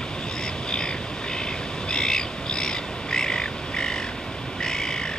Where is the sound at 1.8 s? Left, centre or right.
Centre.